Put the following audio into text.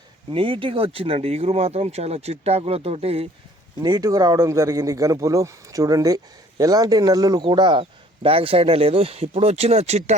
నీట్గా వచ్చిందండి. ఇగురు మాత్రం చాలా చిట్టాకులతోటి నీట్గా రావడం జరిగింది. గనుపులు చూడండి, ఎలాంటి నల్లులు కూడా బ్యాక్ సైడ్ లేదు. ఇప్పుడు వచ్చిన చిట్టా.